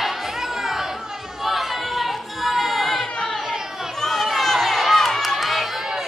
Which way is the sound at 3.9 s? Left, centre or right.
Centre.